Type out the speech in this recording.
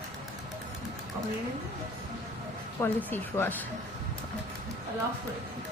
Policy issue আসে। তাহলে of করে দিই।